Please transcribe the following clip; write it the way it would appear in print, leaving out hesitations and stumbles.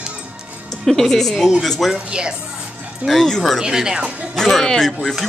Was it smooth as well? Yes. Hey, you heard of people. In and out. You heard of people. If you